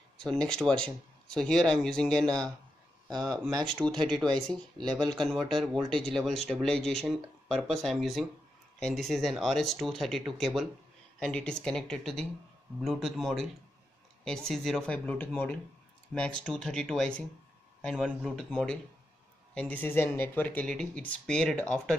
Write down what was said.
So next version. So here I am using an MAX232 IC level converter, voltage level stabilization purpose I am using, and this is an RS-232 cable, and it is connected to the Bluetooth module, HC05 Bluetooth module, MAX232 IC, and one Bluetooth module. And this is a network LED. It's paired after.